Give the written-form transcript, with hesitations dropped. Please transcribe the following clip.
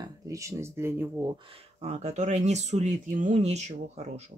Личность для него, которая не сулит ему ничего хорошего.